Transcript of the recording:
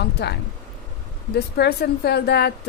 Time. This person felt that